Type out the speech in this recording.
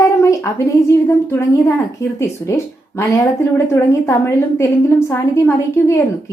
താരമായി അഭിനയ ജീവിതം തുടങ്ങിയതാണ് കീർത്തി സുരേഷ്. മലയാളത്തിലൂടെ തുടങ്ങി തമിഴിലും തെലുങ്കിലും സാന്നിധ്യം അറിയിക്കുകയായിരുന്നു.